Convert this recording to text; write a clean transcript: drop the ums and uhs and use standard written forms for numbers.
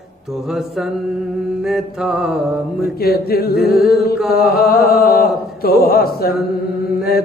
तो हसन ने थाम के दिल कहा, तो हसन ने।